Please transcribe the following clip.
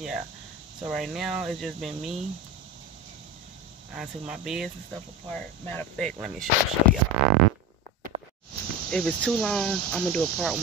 Yeah. So right now it's just been me. I took my beds and stuff apart. Matter of fact, let me show y'all. If it's too long, I'm gonna do a part.